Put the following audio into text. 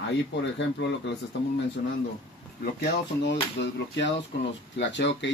Ahí, por ejemplo, lo que les estamos mencionando, bloqueados o no desbloqueados con los flasheo que